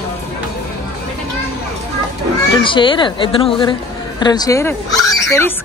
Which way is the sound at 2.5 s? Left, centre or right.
Centre.